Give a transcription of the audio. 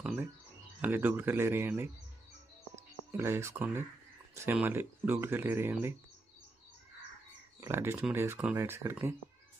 మళ్ళీ duplicate layer వేయండి, ఇలా వేసుకోండి. సేమ్ మళ్ళీ డూప్లికేట్ లేయర్ వేయండి, ఇలా అడ్జస్ట్మెంట్ చేసుకోండి రైట్ సైడ్కి.